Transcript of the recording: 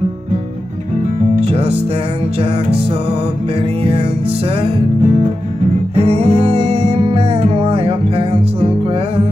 Just then Jack saw Benny and said, "Hey man, why your pants look red?"